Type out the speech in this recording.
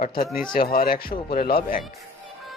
অর্থাৎ নিচে হর 100, উপরে লব 1।